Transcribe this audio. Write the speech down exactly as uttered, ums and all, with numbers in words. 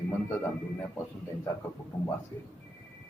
हेमंत जांभुर्ण्यापासून त्यांचं अख्खं कुटुंब असेल.